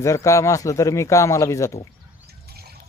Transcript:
जर काम असलं तर मी कामाला बी जातो.